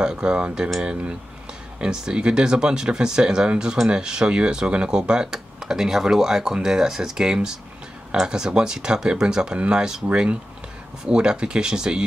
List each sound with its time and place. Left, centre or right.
0.0 s speech: centre
11.1 s speech: centre